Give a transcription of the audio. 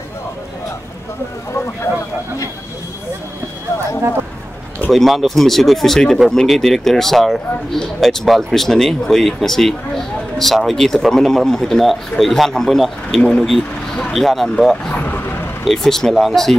ꯑꯩꯈꯣꯏ ꯃꯥꯡꯗ ꯐꯝꯃꯤꯁꯤ ꯑꯩꯈꯣꯏ ꯐꯤꯁꯔꯤ ꯗꯤꯄꯥꯔꯠꯃꯦꯟꯠꯀꯤ ꯗꯤꯔꯦꯛꯇꯔ ꯁꯥꯔ H ꯕꯥꯜꯀ꯭ꯔꯤꯁꯅꯅꯤ꯫ ꯑꯩꯈꯣꯏ ꯉꯁꯤ ꯁꯥꯔ ꯍꯣꯏꯒꯤ ꯗꯤꯄꯥꯔꯠꯃꯦꯟꯠꯅ ꯃꯔꯝ ꯑꯣꯏꯗꯨꯅ ꯑꯩꯈꯣꯏ ꯏꯍꯥꯟ ꯍꯥꯟꯕ ꯑꯣꯏꯅ ꯏꯃꯣꯏꯅꯨꯒꯤ ꯏꯍꯥꯟ ꯍꯥꯟꯕ ꯑꯩꯈꯣꯏ ꯐꯤꯁ ꯃꯦꯂꯥ ꯉꯁꯤ꯫